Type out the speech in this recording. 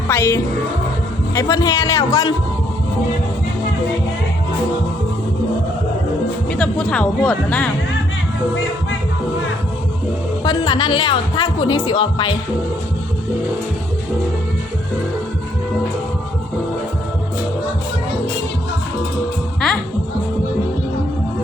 ไป ให้เพิ่นแห่แล้วก่อน มีแต่ผู้เฒ่าโพดนะ เพิ่นอันนั้นแล้วทางคุณให้สิออกไป ฮะ